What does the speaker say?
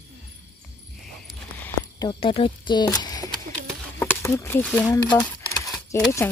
Đầu tay rồi chè. Ít thì chè không bao. Chè chẳng.